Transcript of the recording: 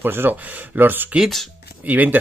Pues eso, los kits y 20.